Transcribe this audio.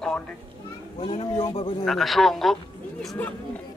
Konde. Na Kashongo.